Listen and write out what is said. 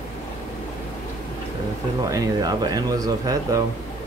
So if they're like any of the other Endlers I've had, they'll